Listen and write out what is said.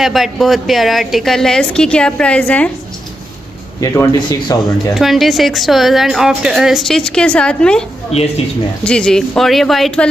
But बहुत प्यारा article है। इसकी क्या प्राइस है? ये 26,000 का है। 26,000 आफ्टर स्टिच के साथ में? ये स्टिच में है। जी। और ये वाइट वाला?